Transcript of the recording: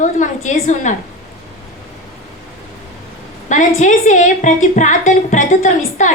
రోజు మనం చేసి ఉన్నాడు. మనం చేసే ప్రతి ప్రార్థనకు ప్రత్యుత్తరం ఇస్తాడు.